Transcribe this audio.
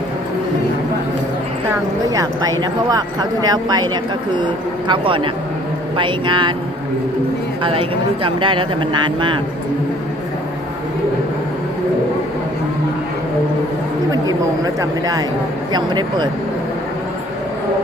ตรังก็อยากไปนะ เพราะว่าคราวที่แล้วไปเนี่ยก็คือคราวก่อนอะ ไปงาน อะไรก็ไม่รู้จำไม่ได้แล้วแต่มันนานมาก นี่มันกี่โมงแล้วจำไม่ได้ ยังไม่ได้เปิด